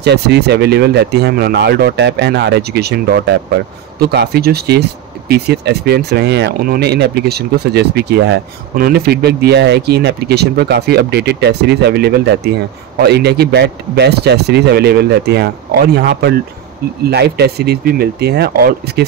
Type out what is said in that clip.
Test series available रहती हैं mrunal.app and reducation.app पर। तो काफ़ी जो state PCS aspirants रहे हैं उन्होंने इन एप्लीकेशन को सजेस्ट भी किया है। उन्होंने फीडबैक दिया है कि इन एप्लीकेशन पर काफ़ी updated test series available रहती हैं और इंडिया की best test series available रहती हैं और यहाँ पर live test series भी मिलती हैं और इसके।